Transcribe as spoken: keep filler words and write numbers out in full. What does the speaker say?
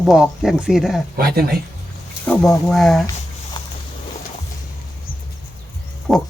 บอกจังซี่นะ ว่าจังไหน เขาบอกว่า พวก